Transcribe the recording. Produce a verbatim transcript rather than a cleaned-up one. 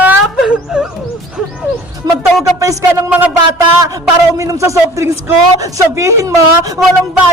Magtawag ka pa iska ng mga bata para uminom sa soft drinks ko. Sabihin mo, walang bayad.